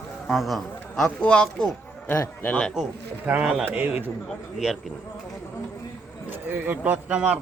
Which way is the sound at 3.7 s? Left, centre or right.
Right.